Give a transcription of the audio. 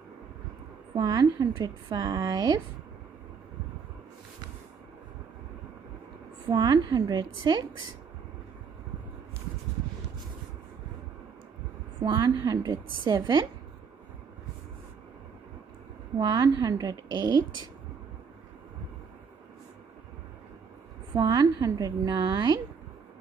105, 106, 107, 108, 109,